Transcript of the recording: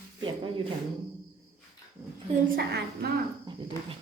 เปียกก็อยู่แถวนี้ พื้นสะอาดมาก อ่ะเดี๋ยวดูก่อน